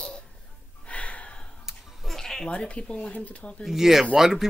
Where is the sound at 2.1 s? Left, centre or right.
Centre.